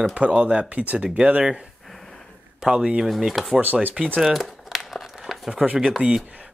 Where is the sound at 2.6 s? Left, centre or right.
Centre.